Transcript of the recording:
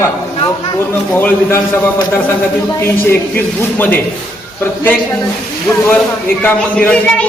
पूर्ण मोहोळ विधानसभा मतदारसंघातील 331 बूथमध्ये प्रत्येक बूथवर एका मंदिराची.